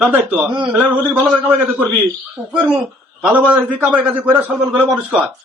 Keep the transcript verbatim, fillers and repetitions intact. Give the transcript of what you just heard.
তোর দায়িত্ব। তাহলে ওদিকে ভালো করে কামাই কাজ করবি। করমু। ভালো ভালো কামাই কাজ করে সলবল করে মানুষ কর।